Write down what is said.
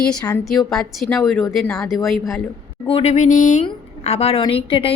দিয়ে শান্তিও পাচ্ছি না, ওই রোদে না দেওয়াই ভালো। গুড ইভিনিং, আবার অনেকটা টাইম।